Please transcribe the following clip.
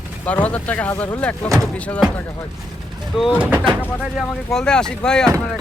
12,000 টাকা হাজার হলে 1,20,000 টাকা হয়। তো উনি টাকা পাঠায় দিয়ে আমাকে কল দেয়, আশিক ভাই আপনার।